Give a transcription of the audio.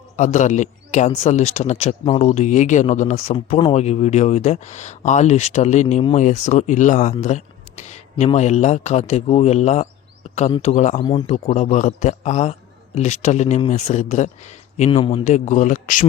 ಅದರಲ್ಲಿ cancel ಲಿಸ್ಟನ್ನು check ಮಾಡುವುದು ಹೇಗೆ ಅನ್ನೋದನ್ನು ಸಂಪೂರ್ಣವಾಗಿ ವಿಡಿಯೋ ಇದೆ. ಆ ಲಿಸ್ಟಲ್ಲಿ ನಿಮ್ಮ ಹೆಸರು ಇಲ್ಲ ಅಂದರೆ ನಿಮ್ಮ ಎಲ್ಲ ಖಾತೆಗೂ ಎಲ್ಲ ಕಂತುಗಳ ಅಮೌಂಟು ಕೂಡ ಬರುತ್ತೆ. ಆ ಲಿಸ್ಟಲ್ಲಿ ನಿಮ್ಮ ಹೆಸರಿದ್ದರೆ ಇನ್ನು ಮುಂದೆ ಗೃಹಲಕ್ಷ್ಮಿ.